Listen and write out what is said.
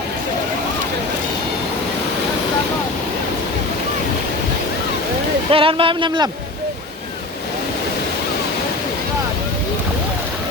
Run ভাই, আমি নামলাম।